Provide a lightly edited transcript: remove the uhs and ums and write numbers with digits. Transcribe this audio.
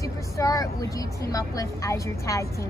Superstar would you team up with as your tag team?